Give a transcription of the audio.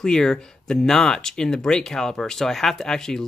Clear the notch in the brake caliper. So I have to actually